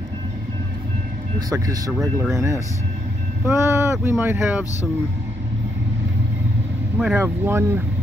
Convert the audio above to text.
Looks like just a regular NS. But we might have some, we might have one.